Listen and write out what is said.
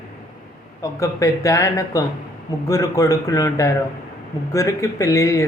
ఒక పెద్ద ఆయనకు ముగ్గురు కొడుకులు ఉంటారు. ముగ్గురికి పెళ్ళి.